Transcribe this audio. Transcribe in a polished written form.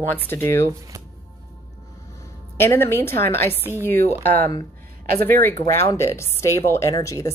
Wants to do. And in the meantime, I see you as a very grounded, stable energy.